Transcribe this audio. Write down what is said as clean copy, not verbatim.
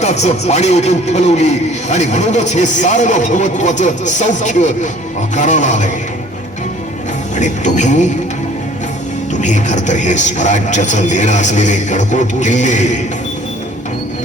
रक्ताचं पाणी ओतून फलवली आणि म्हणूनच हे सार्वभौमत्वाचं सौख्य आकाराला आलंय. आणि तुम्ही तुम्ही खर तर हे स्वराज्याचं लेणं असलेले गडकोट किल्ले.